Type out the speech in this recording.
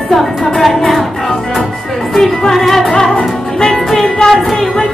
Something's not right now. Steve, find out why. It makes me feel gotta see.